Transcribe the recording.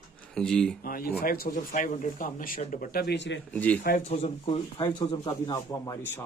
जी। हाँ, ये 5500 का हमने शर्ट दुपट्टा बेच रहे हैं। जी। 5000 को 5000 का भी ना आपको हमारी शॉप।